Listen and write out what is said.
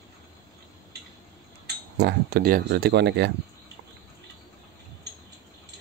Nah, itu dia, berarti connect ya.